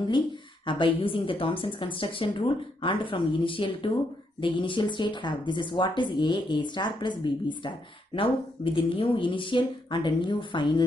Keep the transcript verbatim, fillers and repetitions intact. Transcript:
Uh, by using the Thomson's construction rule, and from initial to the initial state have this is what is A, A star plus B, B star. Now with the new initial and a new final.